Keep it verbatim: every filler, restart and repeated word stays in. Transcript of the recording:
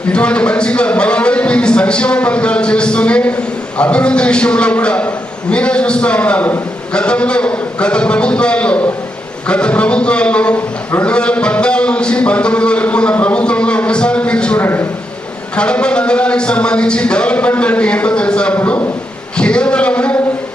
ఇటువంటి మంచిగా మరోవైపు ఇన్ని సంక్షేమ పథకాలు చేస్తూనే అభివృద్ధి విషయంలో కూడా మీరే చూస్తా ఉన్నారు. గతంలో గత ప్రభుత్వాల్లో గత ప్రభుత్వాల్లో రెండు వేల పద్నాలుగు నుంచి పంతొమ్మిది వరకు ఉన్న ప్రభుత్వంలో ఒకసారి మీరు చూడండి, కడప నగరానికి సంబంధించి డెవలప్మెంట్ అంటే ఏంటో తెలుసా? అప్పుడు కేవలము.